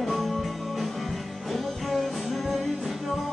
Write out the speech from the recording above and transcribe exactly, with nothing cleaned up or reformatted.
And the first